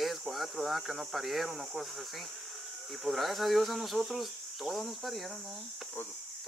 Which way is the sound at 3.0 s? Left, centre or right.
Centre.